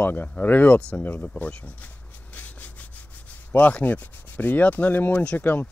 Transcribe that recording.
Рвется, между прочим. Пахнет приятно лимончиком.